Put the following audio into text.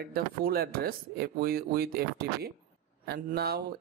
The full address with FTP. And now